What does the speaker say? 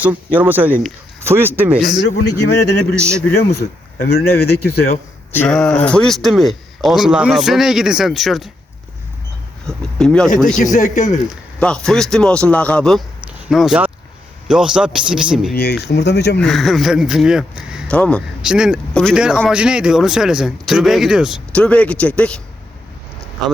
Yoruma söyleyin. Fuyusti mi? Ömrü bunu giyme nedeni ne biliyor musun? Ömrünün evinde kimse yok. Ha. Fuyusti mi? Olsun lakabı. Bunun üstüne niye giydin sen tişörtü? Bilmiyorum. Evde kimse yok Ömrü. Bak Fuyusti mi olsun lakabı? Ne olsun? Ya yoksa pisi pisi mi? Niye hiç kımırdamayacağım niye? Ben bilmiyorum. Tamam mı? Şimdi o videonun amacı neydi? Onu söylesen. Türbeye gidiyoruz. Türbeye gidecektik. Ama